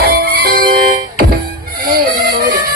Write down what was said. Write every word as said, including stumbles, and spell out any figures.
ಲೇ ನಿಮ್ಮವ್ರು.